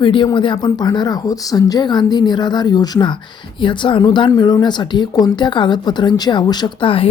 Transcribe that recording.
व्हिडिओमध्ये आपण पाहणार आहोत संजय गांधी निराधार योजना याचं अनुदान मिळवण्यासाठी कोणत्या कागदपत्रांची आवश्यकता आहे.